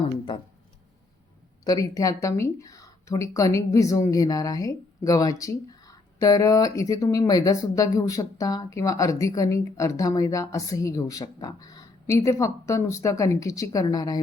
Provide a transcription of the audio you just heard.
म्हणतात. तर इथे आता मी थोडी कणिक भिजवून घेणार आहे गव्हाची. तर इथे तुम्ही मैदासुद्धा घेऊ शकता किंवा अर्धी कणिक अर्धा मैदा असंही घेऊ शकता. मी इथे फक्त नुसतं कणकीची करणार आहे.